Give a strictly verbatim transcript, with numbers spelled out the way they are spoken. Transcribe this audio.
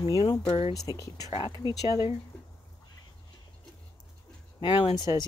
Communal birds, they keep track of each other. Marilyn says,